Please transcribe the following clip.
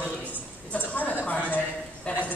It's a pilot project that was